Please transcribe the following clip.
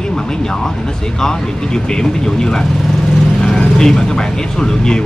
Mà máy nhỏ thì nó sẽ có những cái nhược điểm, ví dụ như là khi mà các bạn ép số lượng nhiều.